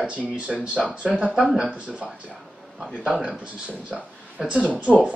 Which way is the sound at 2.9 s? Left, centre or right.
Right.